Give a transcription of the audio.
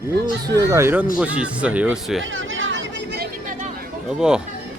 여수에가 이런 곳이 있어. 여수에. 여보.